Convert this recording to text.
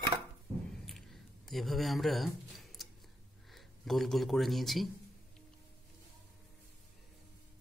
এভাবে আমরা গোল গোল করে নিয়েছি।